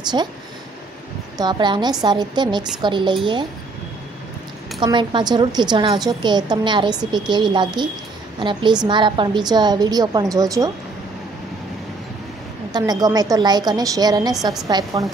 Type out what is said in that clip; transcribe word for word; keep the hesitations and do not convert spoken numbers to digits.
છે. તો આપણે આને સારી રીતે મિક્સ કરી લઈએ. કમેન્ટમાં જરૂરથી જણાવજો કે તમને આ રેસીપી કેવી લાગી અને પ્લીઝ મારા પણ બીજા વિડીયો પણ જોજો. તમને ગમે તો લાઇક અને શેર અને સબસ્ક્રાઈબ પણ.